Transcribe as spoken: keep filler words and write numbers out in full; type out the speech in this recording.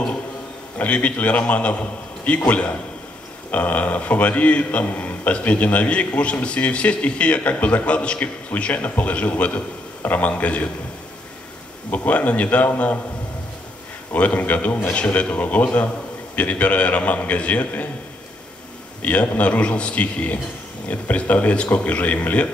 Любитель романов Пикуля, «Фаворит», там, «Последний навек», в общем, все, все стихи я как бы закладочки случайно положил в этот роман-газету. Буквально недавно, в этом году, в начале этого года, перебирая роман-газеты, я обнаружил стихи. Это представляет, сколько же им лет.